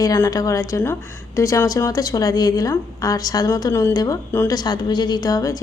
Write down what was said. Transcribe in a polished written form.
এই রান্নাটা করার জন্য। 2 চামচের মতো ছোলা দিয়ে দিলাম আর স্বাদ মতো নুন দেবো। নুনটা স্বাদ বুঝে দিতে হবে।